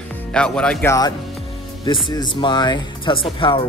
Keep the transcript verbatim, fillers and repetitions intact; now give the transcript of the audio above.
At what I got. This is my Tesla Power.